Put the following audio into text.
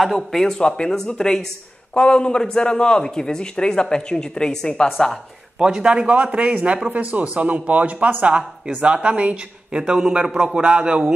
Eu penso apenas no 3. Qual é o número de 0 a 9, que vezes 3 dá pertinho de 3 sem passar? Pode dar igual a 3, né, professor? Só não pode passar. Exatamente. Então, o número procurado é o